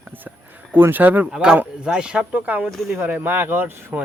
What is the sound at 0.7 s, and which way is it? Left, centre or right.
Speech, right.